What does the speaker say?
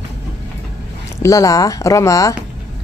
Lala, Rama.